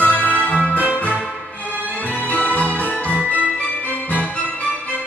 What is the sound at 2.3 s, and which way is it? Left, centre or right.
Music, left.